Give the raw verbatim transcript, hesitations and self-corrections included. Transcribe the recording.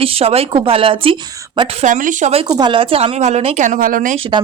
সবাই খুব ভালো আছি, বাট ফ্যামিলির সবাই খুব ভালো আছে, আমি ভালো নেই। কেন ভালো নেই সেটা।